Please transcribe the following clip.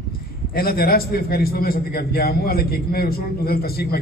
Ένα τεράστιο ευχαριστώ μέσα από την καρδιά μου, αλλά και εκ μέρους όλου του ΔΣ.